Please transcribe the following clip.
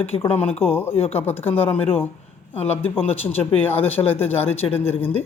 కూడా మనకు ఈ యొక్క పథకం ద్వారా మీరు లబ్ధి పొందొచ్చని చెప్పి ఆదేశాలు అయితే జారీ చేయడం జరిగింది.